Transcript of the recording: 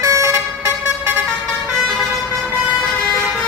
(no speech)